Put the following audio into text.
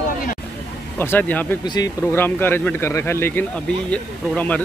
और शायद यहाँ पे किसी प्रोग्राम का अरेंजमेंट कर रखा है, लेकिन अभी ये प्रोग्राम।